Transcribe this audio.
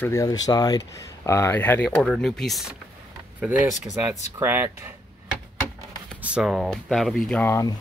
For the other side, I had to order a new piece for this because that's cracked, so that'll be gone.